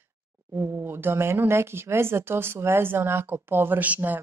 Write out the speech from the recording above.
U domenu nekih veza to su veze onako površne,